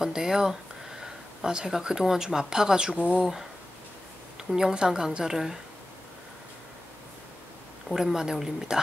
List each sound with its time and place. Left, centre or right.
0.0 s speech: centre
7.9 s speech: centre